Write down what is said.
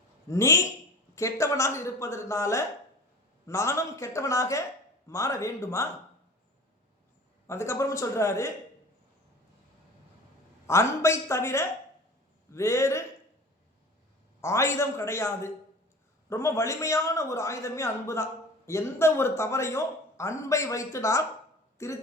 நீ கெட்டவனாக இருப்பதனால நானும் கெட்டவனாக மாற வேண்டுமா? அதுக்கப்புறமும் சொல்றாரு, அன்பை தவிர வேறு ஆயுதம் கிடையாது. ரொம்ப வலிமையான ஒரு ஆயுதமே அன்பு தான். எந்த ஒரு தவறையும் அன்பை வைத்து நாம் திருத்த.